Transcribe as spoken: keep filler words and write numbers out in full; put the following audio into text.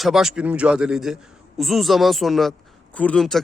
Baş bir mücadeleydi. Uzun zaman sonra kurduğun takım.